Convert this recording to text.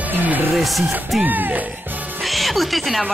Irresistible. Usted se enamoró.